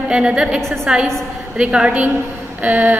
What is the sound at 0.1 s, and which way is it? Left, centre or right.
A woman's voice, centre.